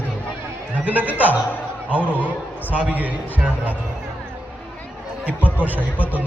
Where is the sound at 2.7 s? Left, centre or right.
Right.